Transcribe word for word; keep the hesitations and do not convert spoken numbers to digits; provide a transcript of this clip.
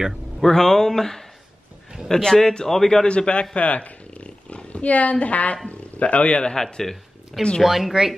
We're home. That's yeah. it. All we got is a backpack. Yeah, and the hat. The, oh yeah, the hat too. That's and true. One great